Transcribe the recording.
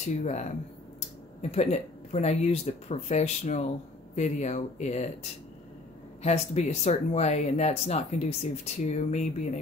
And putting it, when I use the professional video, it has to be a certain way, and that's not conducive to me being